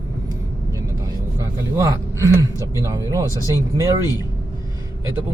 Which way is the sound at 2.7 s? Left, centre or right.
Centre.